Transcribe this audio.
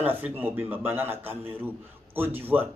Na Afrique mobimba, banda na Cameroun, Côte d'Ivoire.